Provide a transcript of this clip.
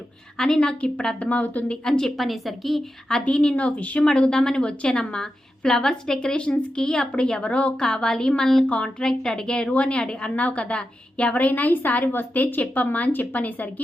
అని నాకు ఇప్పుడు అర్థమవుతుంది అని చెప్పనేసరికి, అది నిన్ను విషయం అడుగుదామని వచ్చానమ్మా. ఫ్లవర్స్ డెకరేషన్స్కి అప్పుడు ఎవరో కావాలి మనల్ని కాంట్రాక్ట్ అడిగారు అని అన్నావు కదా, ఎవరైనా ఈసారి వస్తే చెప్పమ్మా అని చెప్పనేసరికి.